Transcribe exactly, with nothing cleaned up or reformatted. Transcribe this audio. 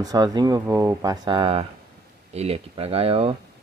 Sozinho eu vou passar ele aqui pra gaiola.